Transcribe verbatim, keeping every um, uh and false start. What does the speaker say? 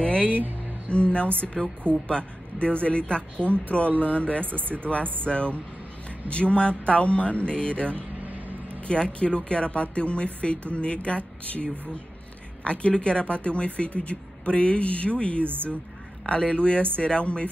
Amém? Não se preocupa, Deus ele está controlando essa situação de uma tal maneira que aquilo que era para ter um efeito negativo, aquilo que era para ter um efeito de prejuízo, aleluia, será um